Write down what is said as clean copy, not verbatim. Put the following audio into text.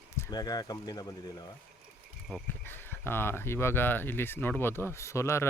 Mega ಕಂಪ್ನಿಯಿಂದ ಬಂದಿದ್ದೀವಿ ನಾವು. Okay, ಇವಾಗ ಇಲ್ಲಿ ನೋಡ್ಬೋದು ಸೋಲಾರ್.